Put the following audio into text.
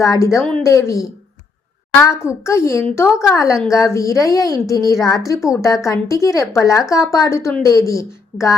గాడిద ఉండేవి. ఆ కుక్క ఎంతో కాలంగా వీరయ్య ఇంటిని రాత్రిపూట కంటికి రెప్పలా కాపాడుతుండేది.